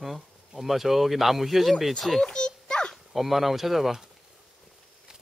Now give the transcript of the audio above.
어? 엄마 저기 나무 휘어진 데 있지? 저기 있다. 엄마 나무 찾아봐.